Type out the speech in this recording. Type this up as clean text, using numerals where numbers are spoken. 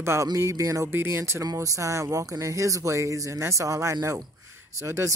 About me being obedient to the Most High and walking in His ways, and that's all I know. So it doesn't